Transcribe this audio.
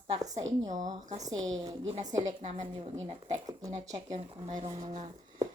Stock sa inyo kasi gina-select naman yung gina-check yun kung mayroong mga